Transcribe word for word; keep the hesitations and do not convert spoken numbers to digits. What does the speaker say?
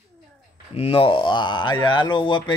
No, ah, ya lo voy a pegar.